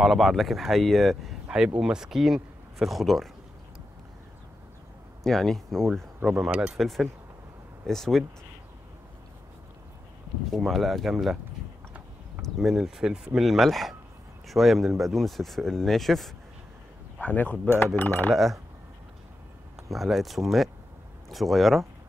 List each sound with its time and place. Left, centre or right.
0.0 s speech: centre
5.2 s speech: centre
10.5 s speech: centre
12.4 s speech: centre
17.2 s speech: left
18.3 s speech: centre
19.9 s speech: centre